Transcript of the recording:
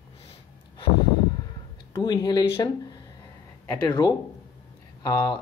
Two inhalation at a row.